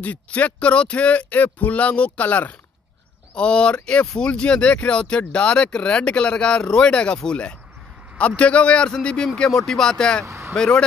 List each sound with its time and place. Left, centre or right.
0.0 s speech: left
8.2 s speech: left
10.2 s speech: right
10.5 s speech: centre